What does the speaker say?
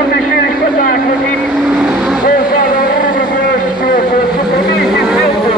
Teixeira, espetáculo aqui. Pousada Rubro com a Super 1600.